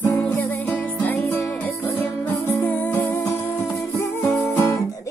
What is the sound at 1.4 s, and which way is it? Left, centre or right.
Music, centre.